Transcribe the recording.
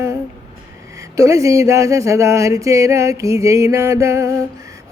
Tulsidas Sada హరిచేరా key జైనాద.